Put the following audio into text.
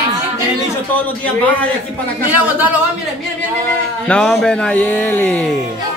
Él hizo todos los días baja de aquí para la casa. Mira, botalo, va, mire, mire, mire, mire. No, hombre, Nayeli.